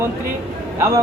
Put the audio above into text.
মন্ত্রী এবং।